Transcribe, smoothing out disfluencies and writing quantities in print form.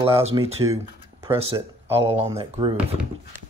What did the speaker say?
Allows me to press it all along that groove.